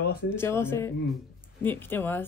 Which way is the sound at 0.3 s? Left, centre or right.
Centre.